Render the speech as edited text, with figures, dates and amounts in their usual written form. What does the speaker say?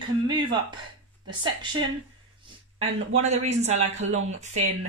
You can move up the section, and one of the reasons I like a long, thin